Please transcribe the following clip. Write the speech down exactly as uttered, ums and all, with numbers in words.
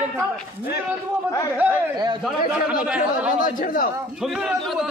ছেড়ে দাও।